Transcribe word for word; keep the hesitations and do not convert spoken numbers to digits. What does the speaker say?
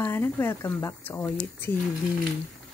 And welcome back to Oyie T V.